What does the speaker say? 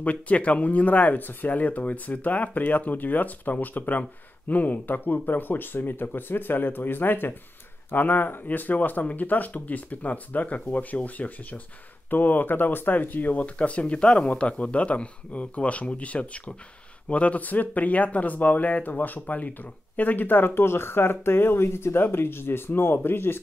Быть, те, кому не нравятся фиолетовые цвета, приятно удивляться, потому что прям, ну, такую прям хочется иметь такой цвет фиолетовый. И знаете, она, если у вас там гитар штук 10-15, да, как вообще у всех сейчас, то когда вы ставите ее вот ко всем гитарам вот так вот, да, там, к вашему десяточку, вот этот цвет приятно разбавляет вашу палитру. Эта гитара тоже hardtail, видите, да, бридж здесь, но бридж здесь,